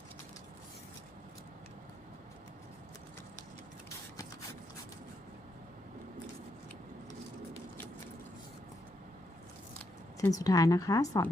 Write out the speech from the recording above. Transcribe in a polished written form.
เส้นสุดท้ายนะคะ สอด